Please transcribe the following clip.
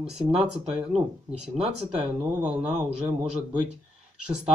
17, ну не 17, но волна уже может быть 6.